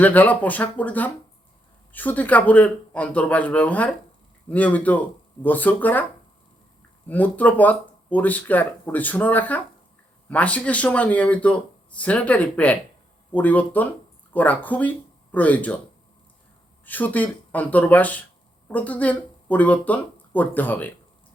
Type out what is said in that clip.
ঢালা পোশাক পরিধান, সুতি কাপড়ের অন্তর্বাস ব্যবহার, নিয়মিত গোসল করা, মূত্রপথ পরিষ্কার পরিচ্ছন্ন রাখা, মাসিকের সময় নিয়মিত স্যানিটারি প্যাড পরিবর্তন করা খুবই প্রয়োজন। সুতির অন্তর্বাস প্রতিদিন পরিবর্তন করতে হবে।